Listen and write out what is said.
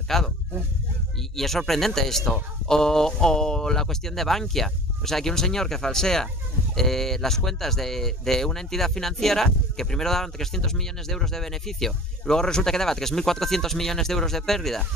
Mercado. Y es sorprendente esto. O la cuestión de Bankia. O sea, que un señor que falsea las cuentas de una entidad financiera, que primero daban 300 millones de euros de beneficio, luego resulta que daba 3.400 millones de euros de pérdida.